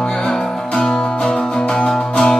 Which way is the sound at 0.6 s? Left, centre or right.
Left.